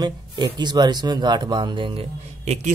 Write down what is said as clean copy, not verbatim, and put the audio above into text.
21 बार इसमें गांठ बांध देंगे। 21।